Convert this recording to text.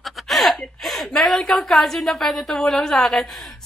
Meron kang cousin na pwede tumulong sa akin.